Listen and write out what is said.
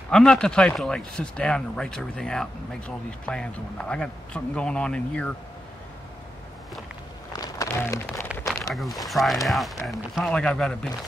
I'm not the type that like sits down and writes everything out and makes all these plans and whatnot. I got something going on in here, and I go try it out, and it's not like I've got a big